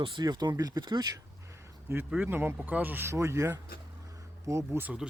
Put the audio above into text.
Свій автомобіль під ключ і відповідно вам покажу, що є по бусах. Друзі.